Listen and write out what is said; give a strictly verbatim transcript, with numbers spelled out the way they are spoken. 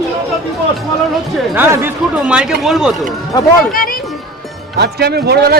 দিবস পালন হচ্ছে। না, বিস্কুট মাইকে বলবো তো। হ্যাঁ, বল। আজকে আমি ভোরবেলা।